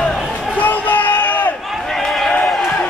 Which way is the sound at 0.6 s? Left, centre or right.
Left.